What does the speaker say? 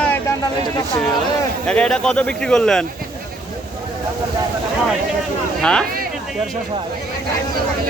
এটা বিক্রি হয়ে গেল। কাকা, এটা কত বিক্রি করলেন? হ্যাঁ।